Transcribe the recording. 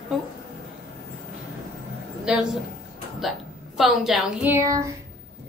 Oh. There's the phone down here.